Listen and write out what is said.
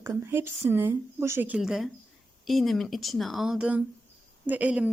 Bakın hepsini bu şekilde iğnemin içine aldım ve elimde.